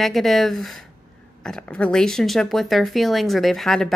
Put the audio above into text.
Negative relationship with their feelings, or they've had a